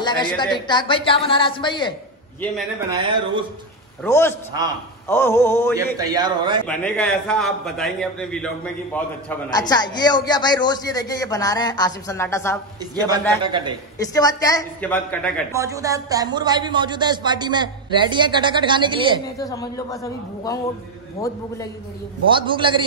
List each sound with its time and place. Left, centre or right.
0.0 s a woman's voice: centre
2.9 s speech: centre
4.0 s a man's voice: centre
5.9 s speech: centre
6.6 s a man's voice: centre
12.9 s speech: centre
14.0 s a man's voice: centre
15.5 s speech: centre
19.3 s a man's voice: centre
22.3 s speech: centre